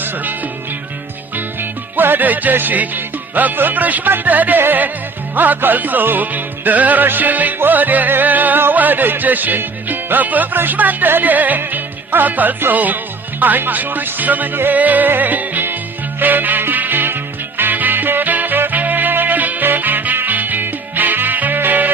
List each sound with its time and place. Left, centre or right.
1.6 s music: right